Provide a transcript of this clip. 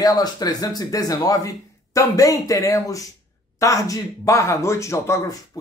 Velas 319. Também teremos tarde barra noite de autógrafos.